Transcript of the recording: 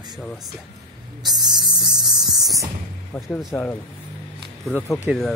Maşallah size. Başka da çağıralım. Burada tok kediler.